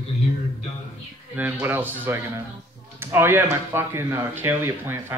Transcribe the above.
And then what else is I gonna... Oh yeah, my fucking Cattleya plant.